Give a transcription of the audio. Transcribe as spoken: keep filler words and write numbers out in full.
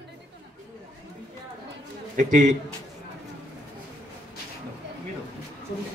একটি।